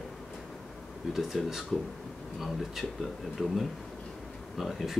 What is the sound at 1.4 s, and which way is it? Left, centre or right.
Speech, centre.